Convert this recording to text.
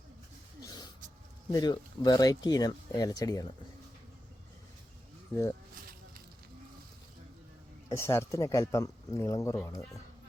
ഇതൊരു വെറൈറ്റി ഇനം ഏലച്ചെടിയാണ്. ഇത് ശരത്തിനൊക്കെ അല്പം നീളം കുറവാണ്.